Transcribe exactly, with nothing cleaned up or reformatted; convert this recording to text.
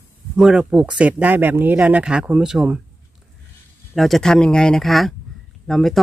เมื่อเราปลูกเสร็จได้แบบนี้แล้วนะคะคุณผู้ชม เราจะทำยังไงนะคะ เราไม่ต้อง